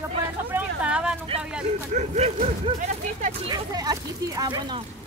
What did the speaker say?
Yo por eso preguntaba, nunca había visto aquí. Pero sí está chido, aquí sí, ah, bueno.